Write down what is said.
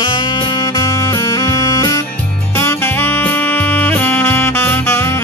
(no speech)